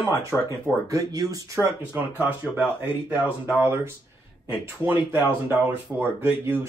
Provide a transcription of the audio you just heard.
Semi-trucking for a good used truck is going to cost you about $80,000 and $20,000 for a good used